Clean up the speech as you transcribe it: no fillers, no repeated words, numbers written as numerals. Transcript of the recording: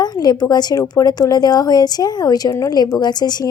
লেবু গাছের উপরে তুলে দেওয়া হয়েছে, ওই জন্য লেবু গাছে ঝিঙে।